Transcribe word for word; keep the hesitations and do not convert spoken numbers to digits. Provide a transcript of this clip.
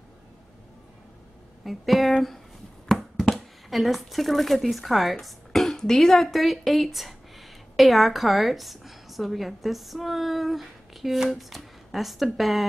Right there. And let's take a look at these cards. These are thirty-eight A R cards. So we got this one, cute. That's the back.